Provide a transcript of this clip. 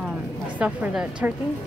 Stuff for the turkey.